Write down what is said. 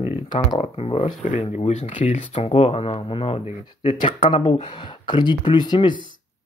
Таңқалатын боларсыздар енді, өзің келістің ғой, анау мынау деген. Тек қана бұл Кредит Плюс емес.